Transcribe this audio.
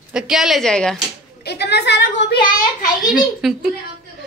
तो क्या ले जाएगा? इतना सारा गोभी आया, खाएगी नहीं।